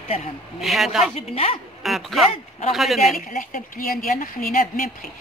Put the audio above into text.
درهم. هذا جبناه بقى رغم ذلك على حساب ال client ديالنا خليناه ب même prix.